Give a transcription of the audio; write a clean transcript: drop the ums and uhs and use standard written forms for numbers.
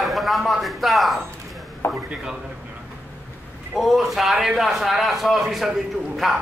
حلف نامہ دتا، اوہ سارے دا سارا 100% ہی جھوٹ آ۔